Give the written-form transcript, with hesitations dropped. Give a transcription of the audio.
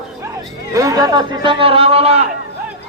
మీ జత సిద్ధంగా రావాలా?